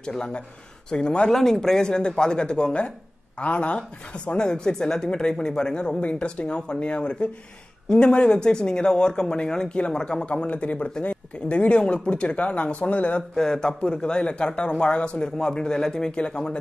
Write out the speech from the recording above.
வச்சிடலாங்க. So இந்த மாதிரிலாம் நீங்கள் ப்ரைவசிலேருந்து பாதுகாத்துக்கோங்க. ஆனால் நான் சொன்ன வெப்சைட்ஸ் எல்லாத்தையுமே ட்ரை பண்ணி பாருங்க, ரொம்ப இன்ட்ரெஸ்டிங்காகவும் ஃபன்னியாகவும் இருக்குது. இந்த மாதிரி வெப்சைட்ஸ் நீங்கள் ஏதாவது ஓவர் கம் பண்ணீங்கனாலும் கீழே மறக்காம கமெண்ட்ல தெரியப்படுத்துங்க. ஓகே, இந்த வீடியோ உங்களுக்கு பிடிச்சிருக்கா? நாங்கள் சொன்னதுல ஏதாவது தப்பு இருக்குதா, இல்லை கரெக்டாக ரொம்ப அழகாக சொல்லியிருக்குமா அப்படின்றது எல்லாத்தையுமே கீழே கமெண்ட்ல.